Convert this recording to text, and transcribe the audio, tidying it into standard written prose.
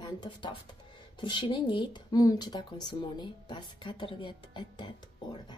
Vend të ftohtë. Turshinë e njëjtë mund që ta konsumoni pas 48 orëve.